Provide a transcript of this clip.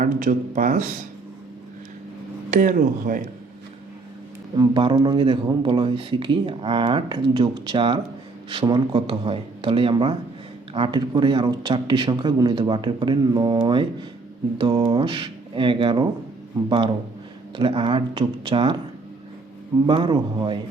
8 যোগ 5 13 হয়। 12 নঙে দেখো বলা হয়েছে কি 8 যোগ 4 সমান কত হয়? তাহলে আমরা 8-এর পরে আরও 4টি সংখ্যা গুণে দেবো। 8-এর পরে 9, 10, 11, 12। তাহলে 8 যোগ 4 12 হয়।